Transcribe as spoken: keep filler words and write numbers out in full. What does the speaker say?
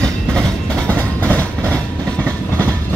(no speech)